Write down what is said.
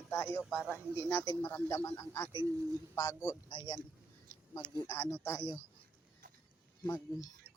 Tayo para hindi natin maramdaman ang ating pagod. Ayan, mag ano tayo, mag.